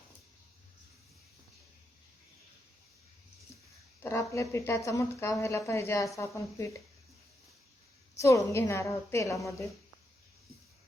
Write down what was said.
तर आपल्या पिठाचा मुटका व्हायला पाहिजे असं आपण पीठ चोळून घेणार आहोत तेलामध्ये.